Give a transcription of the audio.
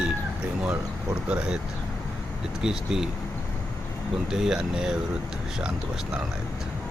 प्रेमळ, खोडकर आहेत, तितकीच ती कोणत्याही अन्यायाविरुद्ध शांत बसणार नाहीत.